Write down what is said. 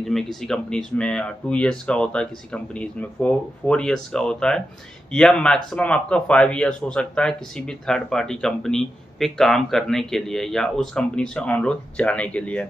में किसी कंपनीज में 2 इयर्स का होता है, किसी कंपनीज में 4 इयर्स का होता है, या मैक्सिमम आपका 5 इयर्स हो सकता है किसी भी third party company पे काम करने के लिए या उस कंपनी से ऑन रोल जाने के लिए।